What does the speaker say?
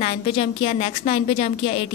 9 पे जंप किया, नेक्स्ट 9 पे जंप किया, 18।